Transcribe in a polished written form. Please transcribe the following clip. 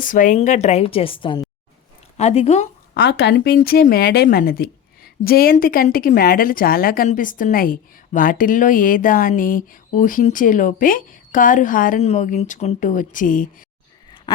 స్వయంగా డ్రైవ్ చేస్తోంది. అదిగో ఆ కనిపించే మేడే మనది. జయంతి కంటికి మేడలు చాలా కనిపిస్తున్నాయి. వాటిల్లో ఏదా అని ఊహించేలోపే కారు హారన్ మోగించుకుంటూ వచ్చి.